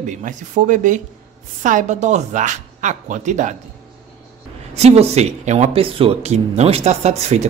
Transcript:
Mas se for beber, saiba dosar a quantidade. Se você é uma pessoa que não está satisfeita